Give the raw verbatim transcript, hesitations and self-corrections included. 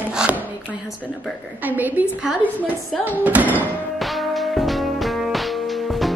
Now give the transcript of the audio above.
And I'm gonna make my husband a burger. I made these patties myself.